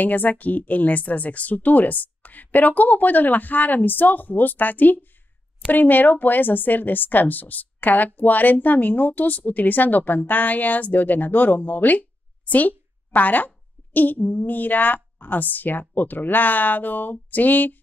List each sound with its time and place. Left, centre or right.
0.0 s speech: left